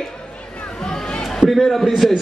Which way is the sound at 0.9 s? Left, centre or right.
Left.